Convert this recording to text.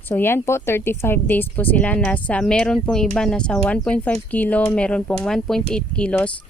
So yan po, 35 days po sila. Meron pong iba nasa 1.5 kilo, meron pong 1.8 kilos.